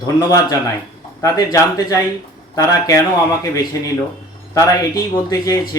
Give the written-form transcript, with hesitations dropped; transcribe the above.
ধন্যবাদ জানাই। তাদের জানতে চাই তারা কেন আমাকে বেছে নিল। তারা এটিই বলতে চেয়েছে।